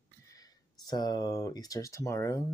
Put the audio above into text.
So Easter's tomorrow.